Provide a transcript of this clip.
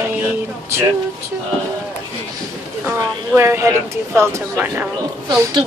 We're heading to Feltham right now. Feltham.